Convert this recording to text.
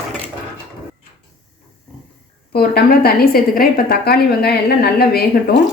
இப்போ ஒரு டம்ளர் தண்ணி சேர்த்துக்கிறேன். இப்போ தக்காளி வெங்காயம் எல்லாம் நல்லா வேகட்டும்.